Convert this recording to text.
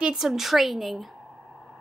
Did some training.